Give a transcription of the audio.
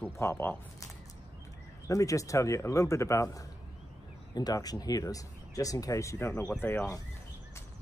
Will pop off. Let me just tell you a little bit about induction heaters, just in case you don't know what they are.